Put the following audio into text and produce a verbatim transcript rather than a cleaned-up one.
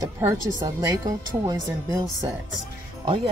The purchase of Lego toys and build sets. All you